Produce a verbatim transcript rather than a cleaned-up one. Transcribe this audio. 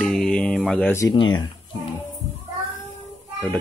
Di magazinnya ya. Udah.